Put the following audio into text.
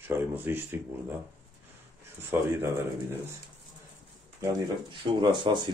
Çayımızı içtik burada. Şu sarıyı da verebiliriz. Yani şu rasas.